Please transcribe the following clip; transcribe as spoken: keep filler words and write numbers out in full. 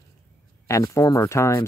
And former times.